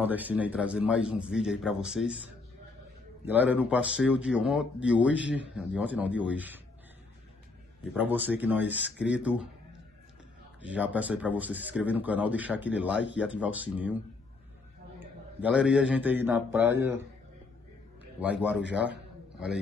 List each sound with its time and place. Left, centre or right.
0.0 s a man's voice: centre
7.9 s a man's voice: centre
10.8 s a man's voice: centre
13.0 s speech: left
13.3 s a man's voice: centre
18.2 s a man's voice: centre